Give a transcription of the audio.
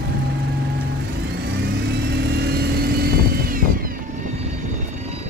(no speech)